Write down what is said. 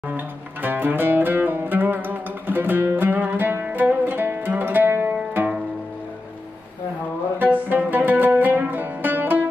Merhabalar.